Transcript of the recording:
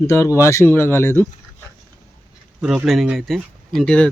ఇంతవరకు వాషింగ్ కూడా కాలేదు. రోప్ లైనింగ్ అయితే. ఇంటీరియర్.